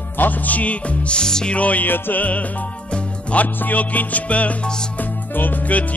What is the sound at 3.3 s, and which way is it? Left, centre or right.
Music, left.